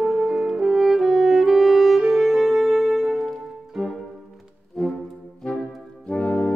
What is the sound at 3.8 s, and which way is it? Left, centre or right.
Music, centre.